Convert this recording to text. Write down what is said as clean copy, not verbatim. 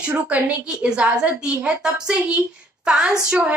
शुरू करने की इजाजत दी है, तब से ही फैंस जो है।